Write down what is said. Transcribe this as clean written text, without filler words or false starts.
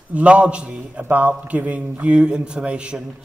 Largely about giving you information.